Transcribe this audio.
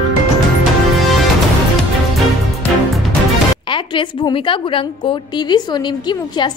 Actress भूमिका गुरंग को TV show निमकी मुखिया।